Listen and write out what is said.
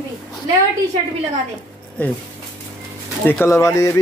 ले T shirt भी लगा दे। ये कलर वाली ये भी।